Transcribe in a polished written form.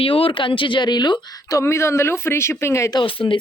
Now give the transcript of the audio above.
Pure Kanchi జరీలు 900 free shipping అయితే వస్తుంది.